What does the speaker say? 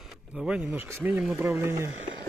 Давай немножко сменим направление.